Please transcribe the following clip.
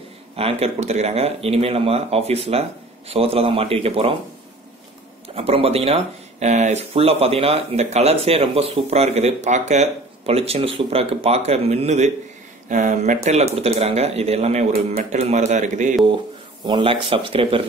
Anchor கொடுத்துருக்காங்க. இனிமேல் நம்ம ஆஃபீஸில் சோகத்தில் தான் மாட்டி வைக்க போகிறோம். அப்புறம் பார்த்தீங்கன்னா ஃபுல்லாக பார்த்தீங்கன்னா இந்த கலர்ஸே ரொம்ப சூப்பராக இருக்குது. பார்க்க பளிச்சுன்னு சூப்பராக இருக்குது, பார்க்க மின்னுது. மெட்டலில் கொடுத்துருக்குறாங்க. இது எல்லாமே ஒரு மெட்டல் மாதிரி தான் இருக்குது. 1 lakh subscriber.